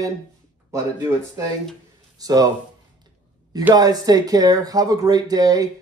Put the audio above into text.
In, let it do its thing. So you guys take care. Have a great day.